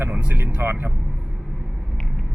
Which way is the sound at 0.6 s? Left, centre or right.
Right.